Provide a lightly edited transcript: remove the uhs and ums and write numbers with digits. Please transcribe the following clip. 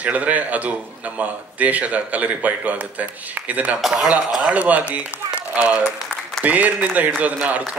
ಹೇಳಿದ್ರೆ ಅದು ನಮ್ಮ ದೇಶದ ಕಲರಿಪಯಟ್ಟು ಆಗುತ್ತೆ. ಇದನ್ನ ಬಹಳ ಆಳವಾಗಿ ಬೇರ್ನಿಂದ ಹಿಡಿದು ಅದನ್ನ ಅರ್ಥಕೊಂಡು.